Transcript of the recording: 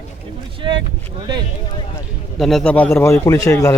धन्याचा बाजारभाव 1901 झाला.